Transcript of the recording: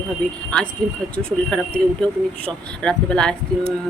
Ice cream খাচ্ছ, শরীর খারাপ থেকে উঠেও তুমি রাত্রেবেলা আইসক্রিম।